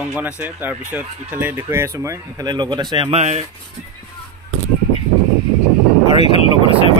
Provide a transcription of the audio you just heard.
কংকন আছে। তাৰপিছত ইফালে দেখুৱাই আছোঁ মই, ইফালে লগত আছে আমাৰ আৰু ইফালে লগত আছে আমাৰ।